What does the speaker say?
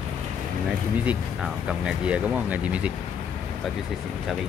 Mengaji muzik. Bukan mengaji agama, mengaji muzik. Lepas tu saya cari.